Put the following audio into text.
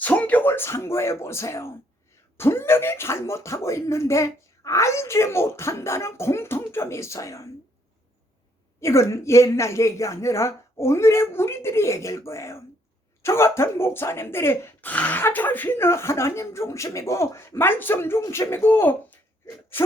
성경을 상고해 보세요. 분명히 잘못하고 있는데 알지 못한다는 공통점이 있어요. 이건 옛날 얘기가 아니라 오늘의 우리들의 얘기일 거예요. 저 같은 목사님들이 다 자신은 하나님 중심이고 말씀 중심이고.